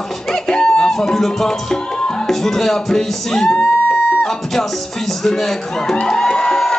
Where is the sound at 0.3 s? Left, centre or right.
Centre.